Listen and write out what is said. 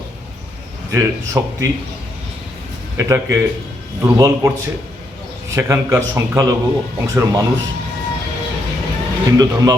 যে শক্তি, এটাকে দুর্বল করছে। সেখানকার সংখ্যালঘু অংশের মানুষ হিন্দু।